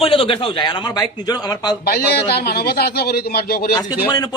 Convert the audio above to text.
কইলে তো গেছাও যায়, আর আমার বাইক নিজের আমার বাইয়ে তার মানবতা আছে করে তোমার জো করে। আজকে তোমার এনে।